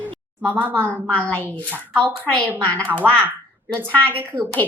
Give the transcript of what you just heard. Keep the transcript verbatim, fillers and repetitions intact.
มาม่ามามาเลยจ้ะเขาเคลมมานะคะว่ารสชาติก็คือเผ็ด